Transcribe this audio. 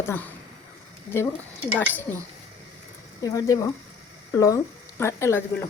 দেব দারচিনি, এবার দেব লং আর এলাচগুলো।